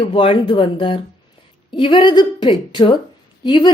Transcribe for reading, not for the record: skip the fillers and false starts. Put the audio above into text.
வாழ்ந்து வந்தார். இவரது பெற்றோர் இவர்.